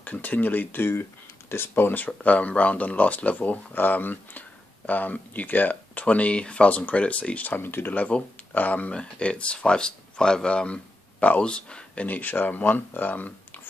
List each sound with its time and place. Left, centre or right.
0.0 s speech: left
2.0 s speech: left